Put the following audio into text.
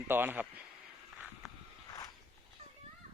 ต่อนะครับ